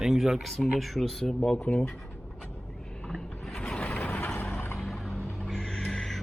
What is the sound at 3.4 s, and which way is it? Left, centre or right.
Mechanisms, centre.